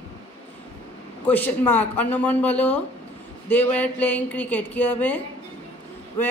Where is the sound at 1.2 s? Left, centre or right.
Centre.